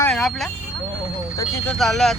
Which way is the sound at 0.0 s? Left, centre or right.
Centre.